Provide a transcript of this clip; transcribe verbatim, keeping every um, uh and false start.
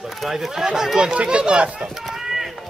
Drive if you can. Go on, take it past them.